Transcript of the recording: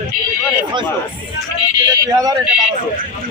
600, 2000, এটা 1200।